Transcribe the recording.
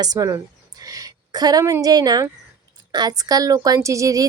म्हणून. खरं म्हणजे ना, आजकाल लोकांची जी रीत.